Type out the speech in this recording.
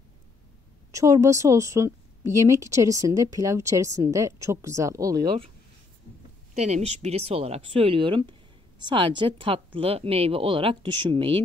Çorbası olsun, yemek içerisinde, pilav içerisinde çok güzel oluyor. Denemiş birisi olarak söylüyorum. Sadece tatlı meyve olarak düşünmeyin.